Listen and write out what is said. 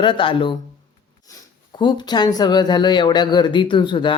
परत आलो. खूप छान सगळं झालं एवढ्या गर्दीतून सुद्धा.